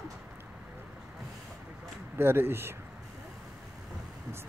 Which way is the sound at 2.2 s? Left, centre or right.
Right.